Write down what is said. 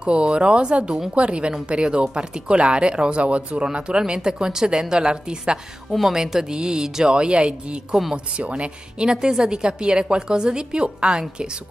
Rosa dunque arriva in un periodo particolare, rosa o azzurro naturalmente, concedendo all'artista un momento di gioia e di commozione. In attesa di capire qualcosa di più anche su